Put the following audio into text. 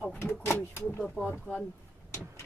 Auch hier komme ich wunderbar dran.